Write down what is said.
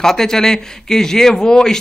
दिखाते चलें कि ये वो।